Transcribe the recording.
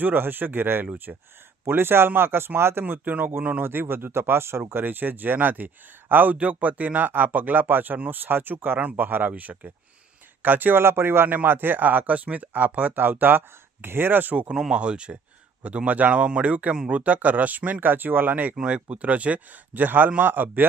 રહસ્ય ઘેરાયેલું છે. પોલીસે હાલમાં અકસ્માત મૃત્યુનો ગુનો નોંધી વધુ તપાસ શરૂ કરી છે, જેનાથી આ ઉદ્યોગપતિના આ પગલાં પાછળનું સાચું કારણ બહાર આવી શકે. કાચીવાલા પરિવારને માથે આ આકસ્મિક આફત આવતા ઘેરા શોકનો માહોલ છે. વધુમાં જાણવા મળ્યું કે મૃતક રશ્મિન કાચીવાલાને એકનો એક પુત્ર છે, જે હાલમાં અભ્યાસ.